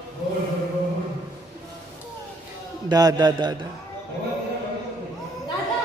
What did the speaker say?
Da, da, da, da.